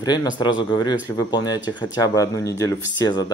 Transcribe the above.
Время, сразу говорю, если выполняете хотя бы одну неделю все задания,